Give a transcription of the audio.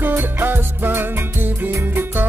Good husband, give him the.